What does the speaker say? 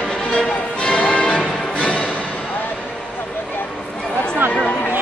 That's not her leaving.